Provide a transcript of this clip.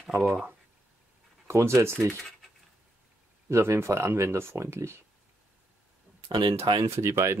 Aber grundsätzlich ist auf jeden Fall anwenderfreundlich. An den Teilen für die beiden